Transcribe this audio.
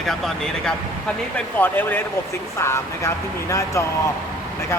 นะครับตอนนี้นะครับคันนี้เป็น Ford Everest ระบบ Sync 3นะครับที่มีหน้าจอนะครับ